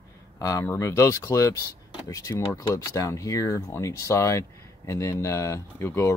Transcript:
Remove those clips. There's two more clips down here on each side, and then you'll go